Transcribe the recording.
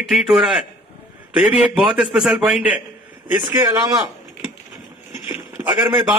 Treat हो रहा है। तो ये भी एक बहुत स्पेशल पॉइंट है। इसके अलावा अगर मैं बात